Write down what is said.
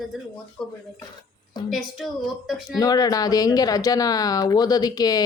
ಓದ್ಕೊಬಿಡ್ಬೇಕು. Test ಹೋದ ತಕ್ಷಣ. ನೋಡೋಣ, ಅದು ಹೆಂಗೆ ರಜಾನ ಓದೋದಕ್ಕೆ.